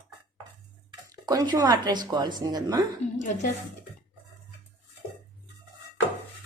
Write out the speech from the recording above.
కొంచెం వాటర్ వేసుకోవాల్సింది కదమ్మా. వచ్చేస్తుంది.